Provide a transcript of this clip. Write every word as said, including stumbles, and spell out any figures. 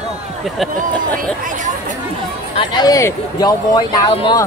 អត់អីទេយកវយដើមមក។